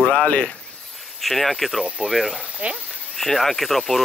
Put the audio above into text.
Rurale ce n'è anche troppo, vero? Eh? Ce n'è anche troppo.